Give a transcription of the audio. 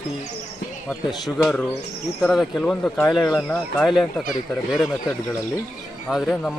ಮತ್ತು ಶುಗರು, ಈ ಥರದ ಕೆಲವೊಂದು ಕಾಯಿಲೆಗಳನ್ನು ಕಾಯಿಲೆ ಅಂತ ಕರೀತಾರೆ ಬೇರೆ ಮೆಥಡ್ಗಳಲ್ಲಿ. ಆದರೆ ನಮ್ಮ.